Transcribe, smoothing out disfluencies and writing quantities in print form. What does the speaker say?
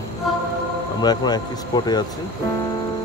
আমরা এখন একই স্পটে আছি।